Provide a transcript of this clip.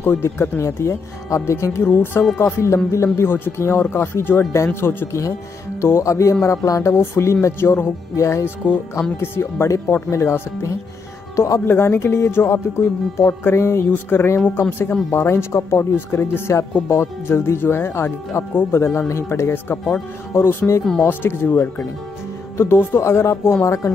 कोई दिक्कत नहीं आती है। आप देखें कि रूट्स है वो काफ़ी लंबी लंबी हो चुकी हैं और काफ़ी जो है डेंस हो चुकी हैं। तो अभी हमारा प्लांट है वो फुली मैच्योर हो गया है, इसको हम किसी बड़े पॉट में लगा सकते हैं। तो अब लगाने के लिए जो आप कोई पॉट करें यूज़ कर रहे हैं वो कम से कम 12 इंच का पॉट यूज़ करें, जिससे आपको बहुत जल्दी जो है आगे आपको बदलना नहीं पड़ेगा इसका पॉट। और उसमें एक मॉस्टिक ज़रूर ऐड करें। तो दोस्तों अगर आपको हमारा